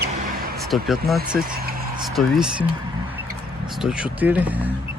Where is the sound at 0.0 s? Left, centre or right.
Right.